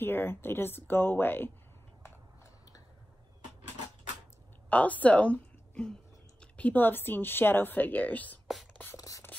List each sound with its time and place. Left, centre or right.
0.0 s speech: left
4.6 s a woman's voice: left
8.9 s a sound: left